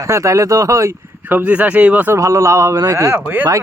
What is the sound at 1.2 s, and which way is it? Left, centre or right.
Speech, right.